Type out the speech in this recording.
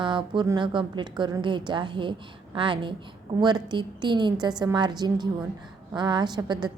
पूर्ण कंप्लीट करून घ्यायचे आहे आणि वरती 3 इंचाचं मार्जिन घेऊन अशा पद्धतीने.